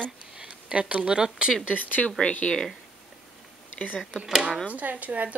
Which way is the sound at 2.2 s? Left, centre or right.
Left.